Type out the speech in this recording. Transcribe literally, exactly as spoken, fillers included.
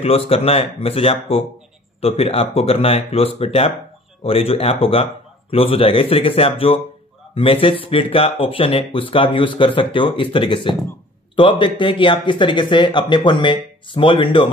Close करना है message app को तो फिर आपको करना है क्लोज पे टैप और ये जो ऐप होगा क्लोज हो जाएगा। इस तरीके से आप जो मैसेज स्प्लिट का ऑप्शन है उसका भी यूज कर सकते हो इस तरीके से। तो अब देखते हैं कि आप किस तरीके से अपने फोन में स्मॉल विंडो।